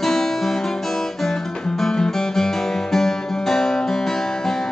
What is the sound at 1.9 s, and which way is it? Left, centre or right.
Guitar, centre.